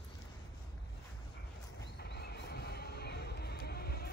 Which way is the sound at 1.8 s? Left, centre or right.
Left.